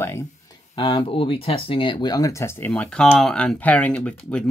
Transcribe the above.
But we'll be testing it. I'm going to test it in my car and pairing it with